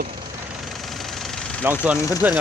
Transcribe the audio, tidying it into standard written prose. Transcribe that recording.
ลองชวนเพื่อนๆกัน